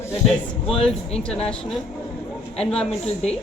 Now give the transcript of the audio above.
That is World International Environmental Day.